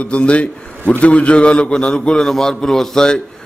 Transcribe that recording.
వృత్తి ఉద్యోగాల్లో కొన్ని అనుకూలమైన మార్పులు వస్తాయి.